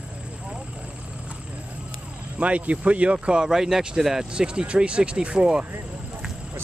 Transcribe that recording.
Mike, you put your car right next to that, 63, 64.